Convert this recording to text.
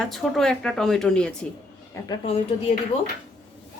ছোট একটা টমেটো নিয়েছি, একটা টমেটো দিয়ে দিব।